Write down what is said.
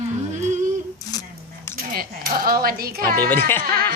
โอ้ สวัสดีค่ะ สวัสดี สวัสดี